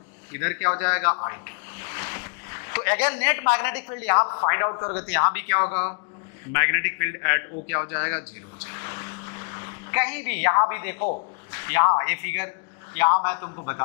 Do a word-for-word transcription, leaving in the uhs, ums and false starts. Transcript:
इधर क्या हो जाएगा? आई टू। तो again net magnetic field यहाँ फाइंड आउट करोगे तो यहाँ भी क्या होगा? Magnetic field eight ओ क्या हो जाएगा? जीरो हो जाएगा। कहीं भी, यहाँ भी देखो, यहाँ ये फिगर, यहाँ मैं तुमको बता।